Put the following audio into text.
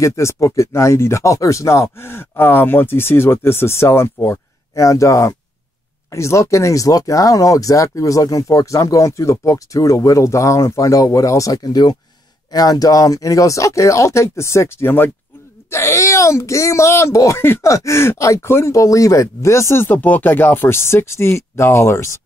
Get this book at $90 now, once he sees what this is selling for. And he's looking and he's looking. I don't know exactly what he's looking for because I'm going through the books too to whittle down and find out what else I can do. And he goes, okay, I'll take the 60. I'm like, damn, game on, boy. I couldn't believe it. This is the book I got for $60.